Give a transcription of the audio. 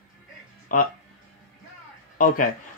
Okay.